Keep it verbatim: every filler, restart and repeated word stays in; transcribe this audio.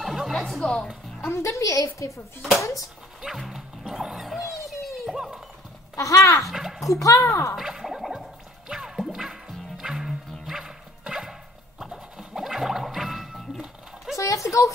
Let's go. I'm gonna be A F K for a few seconds. Aha! Koopa! So you have to go